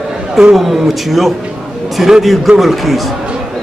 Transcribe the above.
Inuu muujiyo tiradii gobolkiisa.